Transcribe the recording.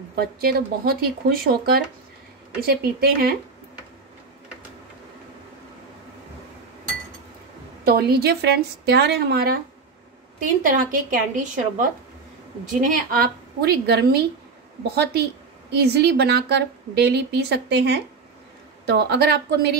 बच्चे तो बहुत ही खुश होकर इसे पीते हैं। तो लीजिए फ्रेंड्स, तैयार है हमारा 3 तरह के कैंडी शरबत, जिन्हें आप पूरी गर्मी बहुत ही ईजिली बनाकर डेली पी सकते हैं। तो अगर आपको मेरी